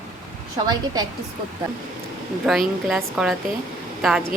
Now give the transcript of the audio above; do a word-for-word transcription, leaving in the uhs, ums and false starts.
সবাইকে প্র্যাকটিস করতে হবে। ড্রয়িং ক্লাস করাতে। তো আজকে।